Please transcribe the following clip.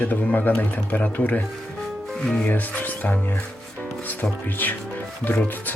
Do wymaganej temperatury i jest w stanie stopić drut.